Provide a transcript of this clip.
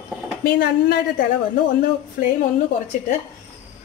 മീൻ നന്നായിട്ട് തിള വന്നു. ഒന്ന് ഫ്ലെയിം ഒന്ന് കുറച്ചിട്ട്.